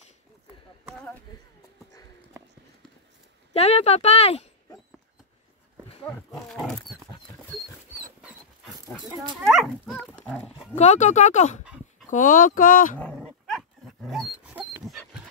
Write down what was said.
Llame a papá. Coco, Coco. Coco.